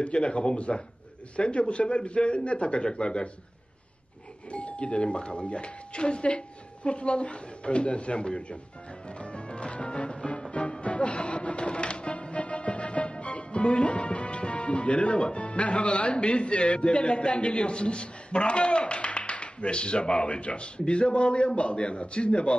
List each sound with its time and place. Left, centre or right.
0.0 s speech: left
4.5 s speech: left
9.2 s music: left